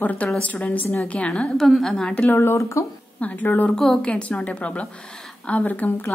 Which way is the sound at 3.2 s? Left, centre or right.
Left.